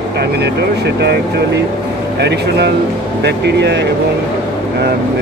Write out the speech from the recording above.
terminator, সেটা actually additional bacteria এবং